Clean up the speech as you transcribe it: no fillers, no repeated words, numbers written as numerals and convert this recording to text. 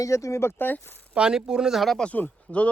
जे तुम्ही बघताय, पाणी पूर्ण झाडापासून जवळजवळ.